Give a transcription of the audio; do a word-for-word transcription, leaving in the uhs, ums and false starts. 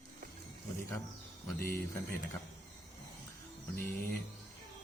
สวัสดีครับสวัสดีแฟนเพจนะครับ วันนี้